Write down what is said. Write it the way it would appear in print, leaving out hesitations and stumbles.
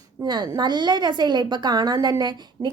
നല്ല രസമില്ലേ ഇപ്പോൾ കാണാൻ തന്നെ. ഇനി.